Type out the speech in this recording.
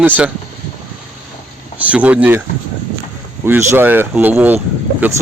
Сьогодні уїжджає Ловол.